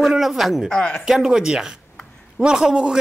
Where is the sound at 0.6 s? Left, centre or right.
Centre.